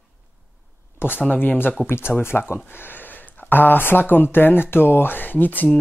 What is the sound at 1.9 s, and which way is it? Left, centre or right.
Speech, left.